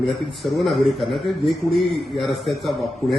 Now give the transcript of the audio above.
पुण्यातील सर्व नागरिकांना की जे कोणी या रस्त्याचा पुण्या.